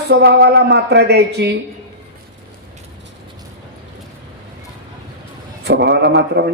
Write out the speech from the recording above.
स्वभावाला मात्रा द्यायची. स्वभावाला मात्रा म्हणजे.